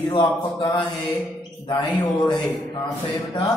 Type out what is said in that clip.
0 आपका कहाँ है? दाईं ओर है। कहाँ पे है बेटा?